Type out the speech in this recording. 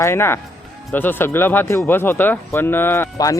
आहे ना, तसं सगळं भात हे उभंच होतं, पण पाणी.